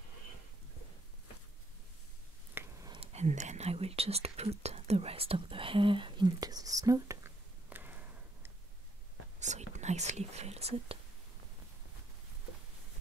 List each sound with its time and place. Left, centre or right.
2.5 s whispering: centre
9.4 s speech: right